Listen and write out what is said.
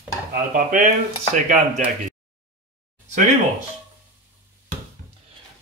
Al papel secante aquí. Seguimos.